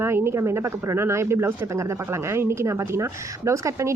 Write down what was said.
இன்றைக்கி நம்ம என்ன பார்க்க போகிறோம்னா, நான் எப்படி ப்ளவுஸ் தைப்பேங்கிறத பார்க்கலாங்க. இன்றைக்கி நான் பார்த்தீங்கன்னா ப்ளவுஸ் கட் பண்ணி.